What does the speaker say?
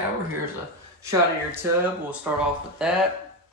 Here's a shot of your tub. We'll start off with that.